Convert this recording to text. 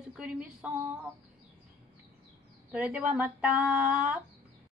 作りみそ。それではまた。